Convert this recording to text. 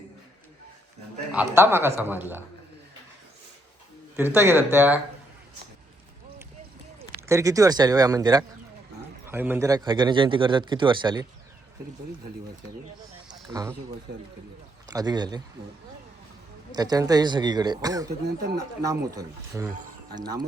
आता माका समजला. तीर्थ घेतात त्या. तरी किती वर्ष आली हो या मंदिराक? हय मंदिराक हय गणेश जयंती करतात किती वर्ष आली? तरी बरीच झाली वर्ष रे. 25 वर्ष आली तरी. अधिक झाली. त्याच्यानंतर ही सगळीकडे. हो, त्याच्यानंतर नामोथर. आणि नामो.